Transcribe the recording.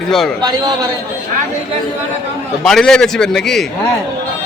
দিতে পারবেন তো বাড়িলেই বেচিবেন নাকি? হ্যাঁ।